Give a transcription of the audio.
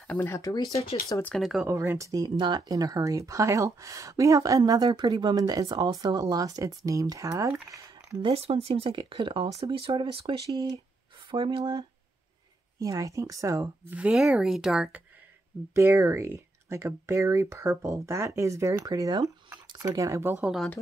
I'm going to have to research it, so it's going to go over into the not in a hurry pile. We have another Pretty Woman that has also lost its name tag. This one seems like it could also be sort of a squishy formula. Yeah, I think so. Very dark berry, like a berry purple. That is very pretty though. So again, I will hold on to